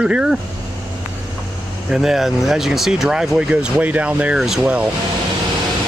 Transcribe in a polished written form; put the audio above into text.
Here. And then, as you can see, driveway goes way down there as well.